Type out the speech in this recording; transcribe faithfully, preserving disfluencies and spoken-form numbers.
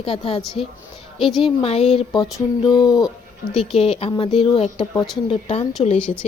কাঁথা আছে। এই যে মায়ের পছন্দ দিকে আমাদেরও একটা পছন্দ টান চলে এসেছে।